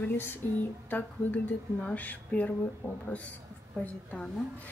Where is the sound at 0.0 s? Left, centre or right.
Left.